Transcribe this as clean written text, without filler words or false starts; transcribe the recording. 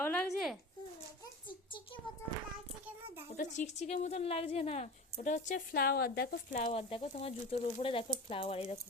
ভালো লাগছে? ওটা চিকচিকে মতন লাগছে না, ওটা হচ্ছে ফ্লাওয়ার। দেখো ফ্লাওয়ার, দেখো তোমার জুতোর উপরে দেখো ফ্লাওয়ার, এই দেখো।